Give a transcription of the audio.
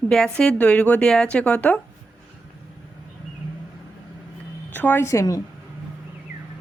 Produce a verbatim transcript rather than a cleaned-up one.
ব্যাসের দৈর্ঘ্য দেওয়া আছে কত? ছয় সেমি।